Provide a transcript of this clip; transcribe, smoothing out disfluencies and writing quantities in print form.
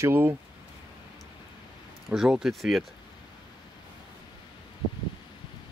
Пчелу желтый цвет.